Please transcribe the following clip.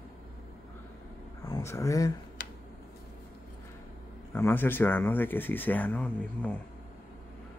Vamos a ver. Nada más cerciorarnos de que sí sea, ¿no? El mismo.